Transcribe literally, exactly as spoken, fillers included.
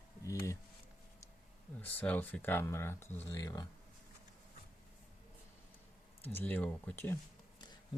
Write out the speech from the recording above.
І селфі камера тут зліва. Зліва в куті.